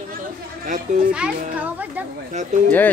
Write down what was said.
Satu, dua, satu. Yes.